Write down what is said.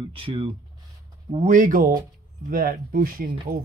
To wiggle that bushing over.